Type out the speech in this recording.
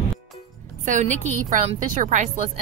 So Nikki from Fisher Priceless.